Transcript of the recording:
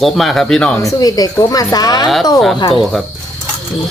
กบมาครับพี่น้องนี่ สุวิทย์ได้กบมาสามโต ค่ะ สามโตครับ นี่